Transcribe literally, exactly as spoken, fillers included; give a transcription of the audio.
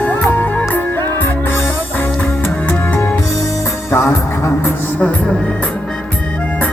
딱 한 사람.